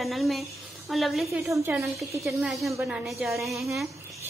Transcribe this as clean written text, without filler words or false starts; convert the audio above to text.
Channel में। और lovely sweet home channel के किचन में आज हम बनाने जा रहे हैं।